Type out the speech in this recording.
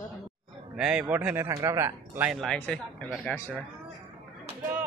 नै भट होनो थांग्राफ्रा लाइन लाहैसै एबार गासिबो।